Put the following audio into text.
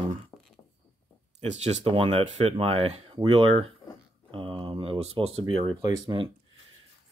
It's just the one that fit my Wheeler. It was supposed to be a replacement.